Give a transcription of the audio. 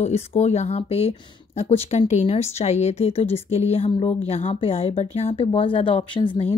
तो इसको यहाँ पे कुछ कंटेनर्स चाहिए थे, तो जिसके लिए हम लोग यहाँ पे आए, बट यहाँ पे बहुत ज़्यादा ऑप्शंस नहीं।